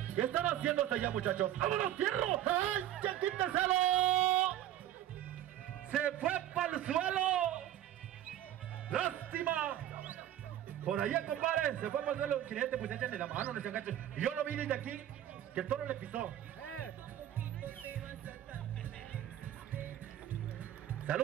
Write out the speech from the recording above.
¿Qué están haciendo hasta allá, muchachos? ¡Vámonos, fierro! ¡Ay, ya quíteselo! Se fue para el suelo. ¡Lástima! Por allá, compadre, se fue para el suelo. El jinete, pues échenle la mano, no sean gachos. Yo lo vi desde aquí, que el toro le pisó.